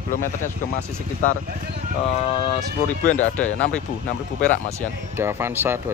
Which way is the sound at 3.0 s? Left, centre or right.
Centre.